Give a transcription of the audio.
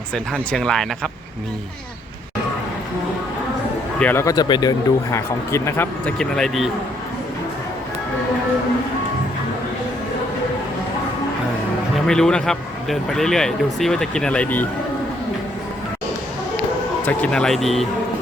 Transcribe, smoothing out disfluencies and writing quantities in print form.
เซ็นทรัลเชียงรายนะครับ นี่ เดี๋ยวเราก็จะไปเดินดูหาของกินนะครับ จะกินอะไรดี ยังไม่รู้นะครับ เดินไปเรื่อยๆ ดูซิว่าจะกินอะไรดี จะกินอะไรดี